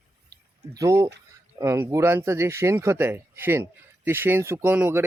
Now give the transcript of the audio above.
जो गुरांचं जे शेणखत आहे, शेण, ते शेण सुकवून वगैरे.